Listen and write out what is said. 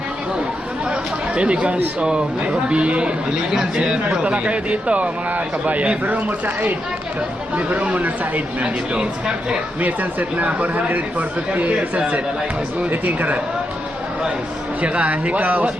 Elegance of Ruby. Elegance of Ruby. Punta na kayo dito, mga kabayan. May promo sa Eid. May promo na sa Eid na dito. May sunset na 400, 450 sunset. 18 karat. Tsaka ikaw.